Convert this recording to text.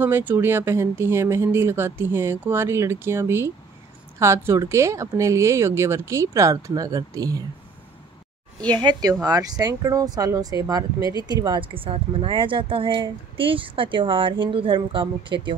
में चूड़ियाँ पहनती हैं, मेहंदी लगाती हैं। कुंवारी लड़कियाँ भी हाथ जोड़ के अपने लिए योग्य वर की प्रार्थना करती हैं। यह त्यौहार सैकड़ों सालों से भारत में रीति रिवाज के साथ मनाया जाता है। तीज का त्यौहार हिंदू धर्म का मुख्य त्योहार।